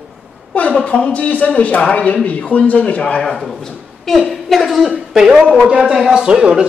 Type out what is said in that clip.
为什么同居生的小孩远比婚生的小孩还要多？为什么？因为那个就是北欧国家在他所有的。